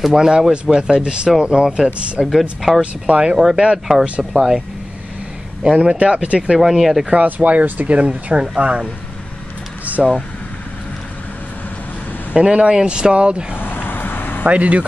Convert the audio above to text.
The one I was with, I just don't know if it's a good power supply or a bad power supply. And with that particular one, you had to cross wires to get them to turn on. So, and then I had to do